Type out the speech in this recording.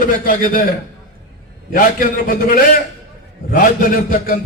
ಬೇಕಾಗಿದೆ. ಯಾಕೆಂದ್ರೆ ಬಂಧುಗಳೇ, ರಾಜ್ಯದಲ್ಲಿರ್ತಕ್ಕಂಥ.